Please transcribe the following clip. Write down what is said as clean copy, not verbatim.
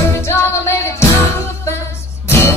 Dollar, make it real fast.